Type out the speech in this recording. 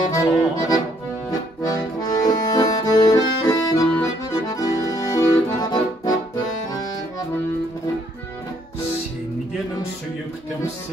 Сенгеним, суьйиктим.